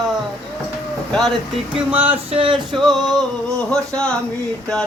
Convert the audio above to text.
কার্তিক মাসে স্বামী তার।